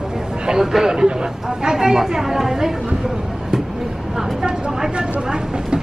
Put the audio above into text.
係個雞啊，呢種啊？係雞一隻係啦，係呢。嗱，你揸住個牌，揸住個牌。